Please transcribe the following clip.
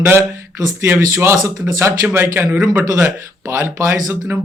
ക്രിസ്തീയ വിശ്വാസത്തിന്റെ സാക്ഷ്യം വഹിക്കാൻ ഒരുമ്പെട്ടത് പാൽപ്പായസത്തിനും.